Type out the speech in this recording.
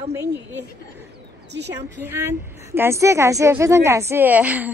美女，吉祥平安。感谢感谢，非常感谢。